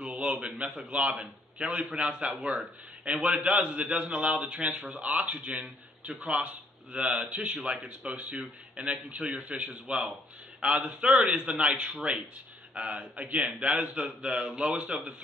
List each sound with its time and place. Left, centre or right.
0.0 s a man's voice: centre